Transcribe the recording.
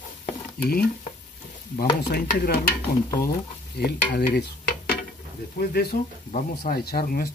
Y vamos a integrarlo con todo el aderezo. Después de eso vamos a echar nuestro